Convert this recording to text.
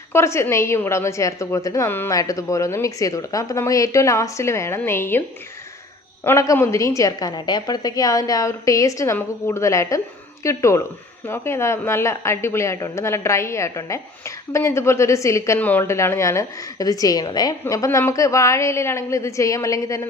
കുറച്ച് നെയ്യും കൂടെ ഒന്ന് ചേർത്ത് കൊടുത്തിട്ട് നന്നായിട്ട് ഇതുപോലെ ഒന്ന് മിക്സ് ചെയ്ത് കൊടുക്കാം. അപ്പോൾ നമുക്ക് ഏറ്റവും ലാസ്റ്റിൽ വേണം നെയ്യും ഉണക്കമുന്തിരിയും ചേർക്കാനായിട്ട്. അപ്പോഴത്തേക്ക് അതിന്റെ ആ ഒരു ടേസ്റ്റ് നമുക്ക് കൂടുതലായിട്ട് കിട്ടുള്ളൂ. ഓക്കെ, നല്ല അടിപൊളിയായിട്ടുണ്ട്, നല്ല ഡ്രൈ ആയിട്ടുണ്ട്. അപ്പം ഞാൻ ഇതുപോലത്തെ ഒരു സിലിക്കൺ മോൾഡിലാണ് ഞാൻ ഇത് ചെയ്യുന്നത്. അപ്പം നമുക്ക് വാഴയിലയിലാണെങ്കിൽ ഇത് ചെയ്യാം, അല്ലെങ്കിൽ തന്നെ.